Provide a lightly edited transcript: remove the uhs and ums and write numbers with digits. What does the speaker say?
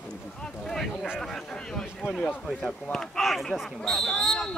Uite, acum mergea schimbarea, dar.